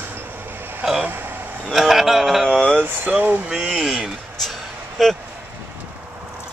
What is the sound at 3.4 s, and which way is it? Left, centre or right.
Speech, centre.